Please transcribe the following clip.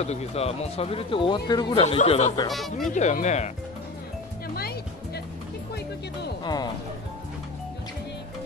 時さ、もう寂れて終わってるぐらいの勢いだったよ。見たよね。いや、前、いや、結構行くけど。うん。